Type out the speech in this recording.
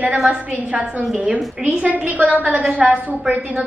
Na mga screenshots ng game. Recently ko lang talaga siya super.